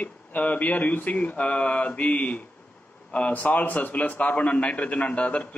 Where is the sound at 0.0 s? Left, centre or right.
Left.